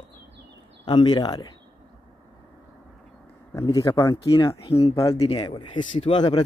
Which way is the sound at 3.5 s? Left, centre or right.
Centre.